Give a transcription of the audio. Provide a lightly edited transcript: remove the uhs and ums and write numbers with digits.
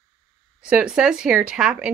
So it says here, tap